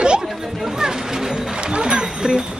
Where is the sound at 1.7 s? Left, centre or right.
Right.